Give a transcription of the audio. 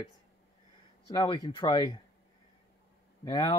So now we can try. Now